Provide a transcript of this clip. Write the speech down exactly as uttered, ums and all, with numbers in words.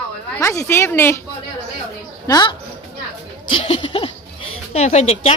มาสิซีบนี่ เนาะ แต่เพิ่นอยากจัก